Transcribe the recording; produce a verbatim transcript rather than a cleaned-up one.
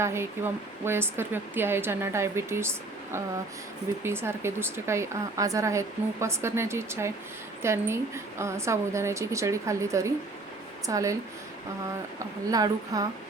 आहे किंवा वयस्कर व्यक्ती आहे ज्यांना डायबिटीस, बी पीसारखे दुसरे काही आजार आहेत, मग उपवास करण्याची इच्छा आहे, त्यांनी साबुदाण्याची खिचडी खाल्ली तरी चालेल. लाडू खा.